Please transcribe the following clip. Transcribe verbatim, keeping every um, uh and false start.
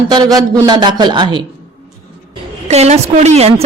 अंतर्गत गुन्हा दाखल आहे. कैलास कोळी यांचा.